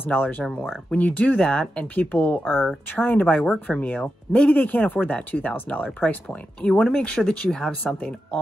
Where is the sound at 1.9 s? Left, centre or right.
Left.